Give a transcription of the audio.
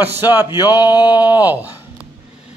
What's up, y'all?